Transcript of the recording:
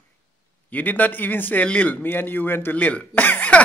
You did not even say Lille. Me and you went to Lille. Yes.